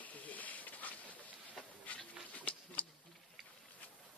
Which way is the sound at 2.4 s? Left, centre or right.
Left.